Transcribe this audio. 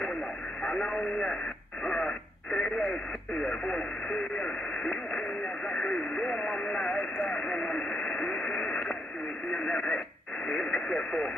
Понял. Она у меня стреляет север. Вот, север, юг у меня закрыт домом многоэтажным, не перескакивает, я даже где.